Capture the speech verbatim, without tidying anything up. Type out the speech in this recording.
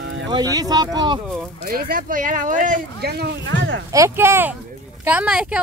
Oye, sapo. Oye, sapo, ya la hora ya no son nada. Es que, cama, es que.